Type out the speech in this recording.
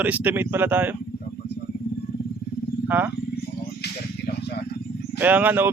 Estimate pala tayo. Dapat sa Ha? Mga 130 lang sana. Kaya nga, na.